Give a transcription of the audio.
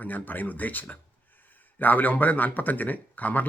ഞാൻ പറയുന്ന ഉദ്ദേശിച്ചത്. രാവിലെ 9:45 ഖമർ.